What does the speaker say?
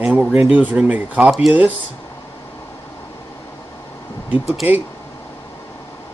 And what we're going to do is we're going to make a copy of this. Duplicate.